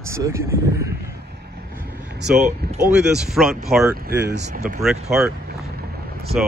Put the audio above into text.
Second here. So only this front part is the brick part. So.